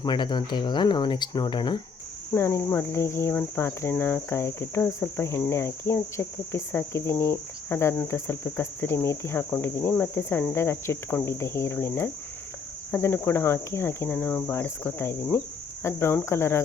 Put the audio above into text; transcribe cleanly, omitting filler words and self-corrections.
ಮಾಡೋದು ಅಂತ ಇವಾಗ ನಾವು ನೆಕ್ಸ್ಟ್ ನೋಡೋಣ. ನಾನಿಲ್ಲಿ ಮೊದಲಿಗೆ ಒಂದು ಪಾತ್ರೆನ ಕಾಯಕ್ಕಿಟ್ಟು ಸ್ವಲ್ಪ ಎಣ್ಣೆ ಹಾಕಿ ಒಂದು ಚಕ್ಕೆ ಪೀಸ್ ಹಾಕಿದ್ದೀನಿ. ಅದಾದ ನಂತರ ಸ್ವಲ್ಪ ಕಸ್ತೂರಿ ಮೇಥಿ ಹಾಕ್ಕೊಂಡಿದ್ದೀನಿ. ಮತ್ತು ಸಣ್ಣದಾಗಿ ಹಚ್ಚಿಟ್ಕೊಂಡಿದ್ದೆ ಈರುಳ್ಳಿನ, ಅದನ್ನು ಕೂಡ ಹಾಕಿ ಹಾಗೆ ನಾನು ಬಾಡಿಸ್ಕೊತಾ ಇದ್ದೀನಿ. ಅದು ಬ್ರೌನ್ ಕಲರ್.